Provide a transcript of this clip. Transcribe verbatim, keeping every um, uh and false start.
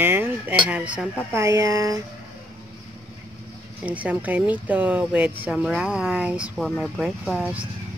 And I have some papaya and some kaimito with some rice for my breakfast.